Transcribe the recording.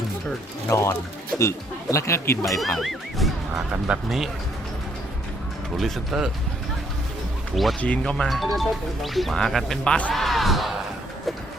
นอนอึแล้วก็กินใบไผ่มากันแบบนี้ Tourist Center ทัวร์จีนก็มา มากันเป็นบัส